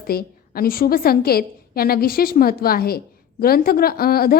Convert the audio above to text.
आणि शुभ संकेत यांना विशेष महत्त्व आहे. ग्रंथ.